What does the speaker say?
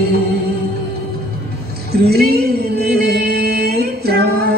Trinetra.